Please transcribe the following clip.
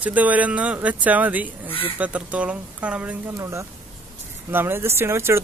ഇതുപോലെ ഒന്ന് വെച്ചാൽ മതി. എനിക്കിപ്പോൾ എത്രത്തോളം കാണാൻ പറ്റും കണ്ടുകൂടാ. നമ്മൾ ജസ്റ്റ് ഇങ്ങനെ വെച്ചെടുത്തു.